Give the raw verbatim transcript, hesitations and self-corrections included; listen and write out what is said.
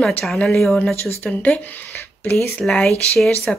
నా ఛానల్ ఎవరన్నా చూస్తుంటే please like, share, sub.